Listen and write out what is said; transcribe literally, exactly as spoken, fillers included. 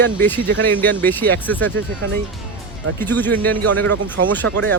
Indian বেশি, যেখানে Indian বেশি অ্যাক্সেস আছে, সেখানেই কিছু কিছু ইন্ডিয়ানকে অনেক রকম সমস্যা করে।